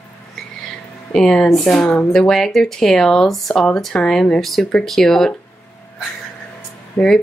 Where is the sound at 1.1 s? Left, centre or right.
Centre.